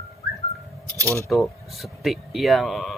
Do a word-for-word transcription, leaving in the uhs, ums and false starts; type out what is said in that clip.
Untuk stick yang